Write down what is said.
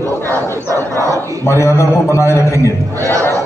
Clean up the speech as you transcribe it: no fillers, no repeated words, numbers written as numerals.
मर्यादा को बनाए रखेंगे।